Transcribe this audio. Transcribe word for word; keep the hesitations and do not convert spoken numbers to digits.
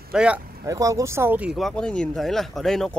Đây ạ, đấy, khoang cốp sau thì các bác có thể nhìn thấy là ở đây nó có.